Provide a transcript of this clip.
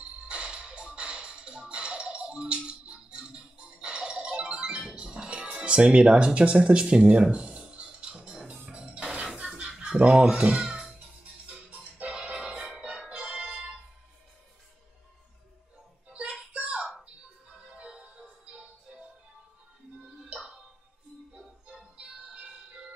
Sem mirar, a gente acerta de primeira. Pronto.